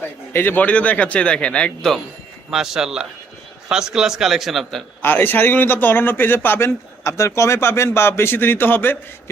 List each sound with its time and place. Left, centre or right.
0.3 s speech: left; by 2.0 s centre
2.5 s speech: centre
5.0 s speech: left